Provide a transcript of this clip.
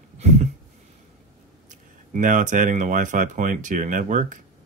Now it's adding the Wi-Fi point to your network.